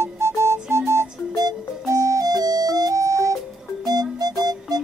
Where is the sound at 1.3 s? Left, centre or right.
Right.